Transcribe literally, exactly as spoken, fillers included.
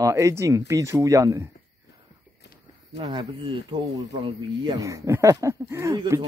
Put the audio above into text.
啊，A 进 B 出这样子。那还不是错误放一样啊？一个。